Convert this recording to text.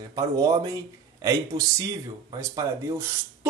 Para o homem é impossível, mas para Deus